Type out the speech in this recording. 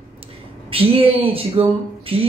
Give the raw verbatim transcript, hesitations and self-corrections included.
비엔이 지금 B.